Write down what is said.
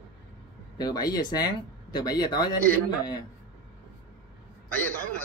Từ 7 giờ sáng, từ 7 giờ tối đến 9 giờ. 7 giờ tối mà.